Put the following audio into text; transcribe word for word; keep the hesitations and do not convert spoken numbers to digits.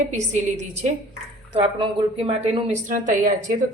પીસી લીધી છે. તો આપણું ગુલ્ફી માટેનું મિશ્રણ તૈયાર છે. તો.